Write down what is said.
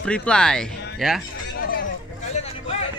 Free fly ya.